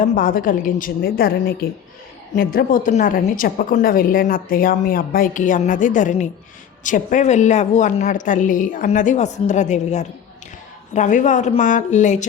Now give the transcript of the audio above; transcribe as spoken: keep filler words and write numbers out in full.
బాధ కలిగించింది ధరణికి. నిద్రపోతున్నారని చెప్పకుండా వెళ్ళాను అత్తయ్య మీ అబ్బాయికి అన్నది ధరణి. చెప్పే వెళ్ళావు అన్నాడు తల్లి అన్నది వసుంధరాదేవి గారు. రవివర్మ లేచ.